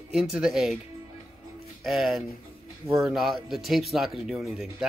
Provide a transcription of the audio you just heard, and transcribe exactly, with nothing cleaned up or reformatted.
Into the egg, and we're not, the tape's not gonna do anything. That